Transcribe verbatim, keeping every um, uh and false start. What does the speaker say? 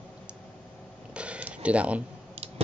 Do that one.